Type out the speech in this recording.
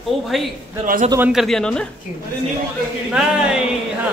ओ भाई दरवाज़ा तो बंद कर दिया इन्होंने। नहीं हाँ।